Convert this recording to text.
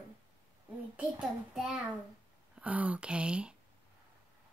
We take them down. Okay.